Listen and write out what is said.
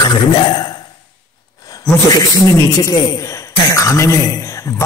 कमरे में आया। मुझे किसी ने नीचे के तहखाने में।